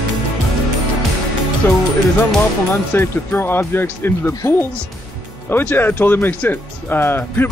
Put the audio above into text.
So it is unlawful and unsafe to throw objects into the pools, which totally makes sense. Peanut